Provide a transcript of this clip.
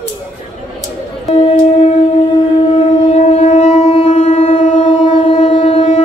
(no speech)